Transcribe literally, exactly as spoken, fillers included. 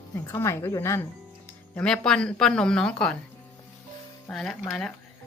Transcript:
หนึ่งข้าวใหม่ก็อยู่นั่น เดี๋ยวแม่ป้อนป้อนนมน้องก่อน มาแล้วมาแล้ว